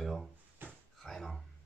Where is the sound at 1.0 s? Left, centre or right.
Centre.